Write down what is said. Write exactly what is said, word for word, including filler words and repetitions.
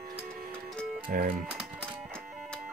Um,